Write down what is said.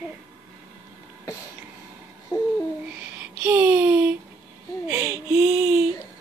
He. He.